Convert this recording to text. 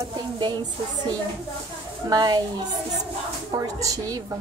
Tendência, assim, mais esportiva.